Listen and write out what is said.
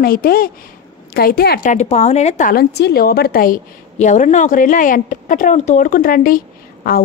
కైతే అట్లాంటి పాములైనా తలంచి లోబడతాయి. ఎవరన్నా ఒకరెళ్ళి ఆ వెంకట్రావుని తోడుకుని రండి. ఆ.